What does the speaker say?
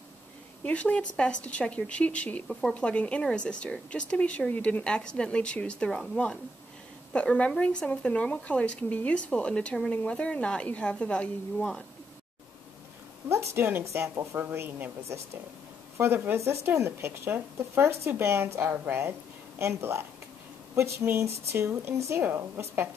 Usually it's best to check your cheat sheet before plugging in a resistor, just to be sure you didn't accidentally choose the wrong one. But remembering some of the normal colors can be useful in determining whether or not you have the value you want. Let's do an example for reading a resistor. For the resistor in the picture, the first two bands are red and black, which means 2 and 0 respectively.